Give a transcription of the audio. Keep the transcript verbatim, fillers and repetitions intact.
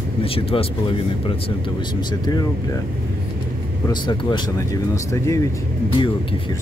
Значит, два с половиной процента восемьдесят три рубля. Простоквашино девяносто девять, биокефир.